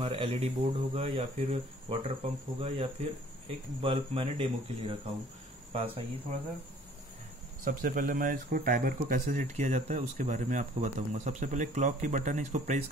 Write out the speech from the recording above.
हमारा LED board होगा या फिर वाटर पंप होगा या फिर एक बल्ब मैंने डेमो के लिए रखा हूँ। पास आइए थोड़ा सा। सबसे पहले मैं इसको टाइमर को कैसे सेट किया जाता है उसके बारे में आपको बताऊंगा। सबसे पहले क्लॉक की बटन है, इसको प्रेस।